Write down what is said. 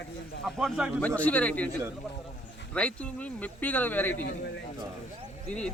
మంచి వెరైటీ అంటే రైతు మెప్పిగల వెరైటీ ఇది. దీని.